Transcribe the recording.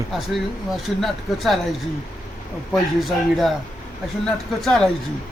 अशी अशी नाटकं चालायची. पैजेचा विडा अशी नाटकं चालायची.